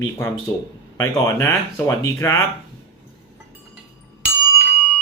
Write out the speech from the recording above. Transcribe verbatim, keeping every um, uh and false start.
มีความสุขไปก่อนนะ สวัสดีครับ